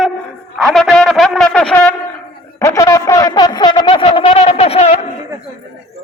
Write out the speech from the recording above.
আমাদের বাংলাদেশের 95% মুসলমানের দেশে।